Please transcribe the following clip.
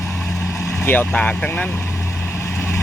เกี่ยวตากทั้งนั้น